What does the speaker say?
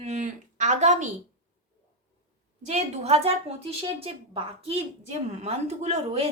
আগামী যে 2025-এর যে বাকি যে মান্থগুলো রয়েছে।